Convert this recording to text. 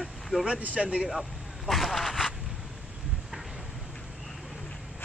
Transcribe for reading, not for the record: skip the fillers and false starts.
You're already sending it up.